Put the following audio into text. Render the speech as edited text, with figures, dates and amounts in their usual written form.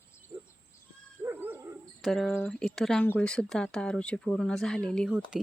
तर इथं रांगोळीसुद्धा आता आरूची पूर्ण झालेली होती.